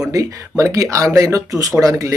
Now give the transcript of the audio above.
మనకి ఆన్లైన్లో చూసుకోవడానికి.